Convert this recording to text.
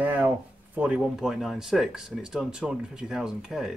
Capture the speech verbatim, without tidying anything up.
Now forty-one point nine six, and it's done two hundred fifty thousand Ks.